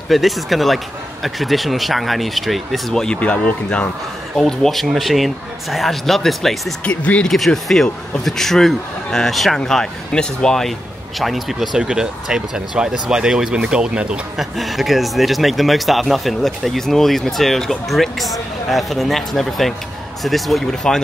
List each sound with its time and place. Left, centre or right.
0.1 s speech: centre
3.2 s speech: left
4.4 s speech: centre
6.8 s speech: left
7.2 s speech: centre
11.1 s speech: centre
11.8 s speech: centre
14.3 s speech: centre